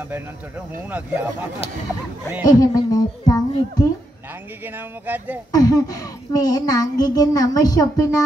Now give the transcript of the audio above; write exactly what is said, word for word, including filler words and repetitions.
බැරි නම් තොට හූනා ගියා. මේ එහෙම නැත්තම් ඉතින් නංගිගේ නම මොකද්ද? මේ නංගිගේ නම ෂොපිනා.